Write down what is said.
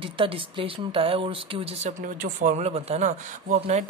जितना डिस्प्लेसमेंट आया और उसकी वजह से अपने जो फॉर्मूला बनता है ना, वो अपना है।